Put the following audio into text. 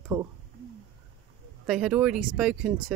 They had already spoken to